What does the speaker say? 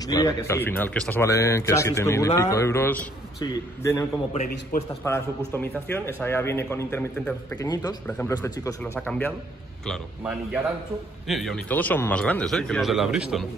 Claro, que al final que estas valen que 7.000 y pico euros. Sí, vienen como predispuestas para su customización. Esa ya viene con intermitentes pequeñitos. Por ejemplo, este chico se los ha cambiado. Claro. Manillar ancho. Y aún y todos son más grandes, ¿eh? Que los de la Brixton.